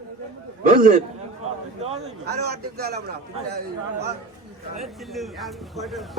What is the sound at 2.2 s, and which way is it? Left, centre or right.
A man's voice, right.